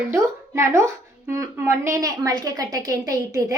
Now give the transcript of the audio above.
ನಾನು ಮೊನ್ನೆನೇ ಮೊಳಕೆ ಕಟ್ಟೋಕ್ಕೆ ಅಂತ ಇಟ್ಟಿದ್ದೆ.